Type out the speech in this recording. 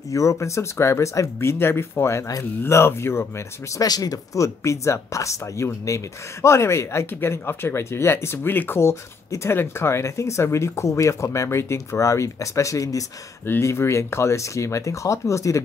European subscribers, I've been there before and I love Europe, man, especially the food, pizza, pasta, you name it. Well, anyway, I keep getting off track right here. Yeah, it's a really cool Italian car, and I think it's a really cool way of commemorating Ferrari, especially in this livery and color scheme. I think Hot Wheels did a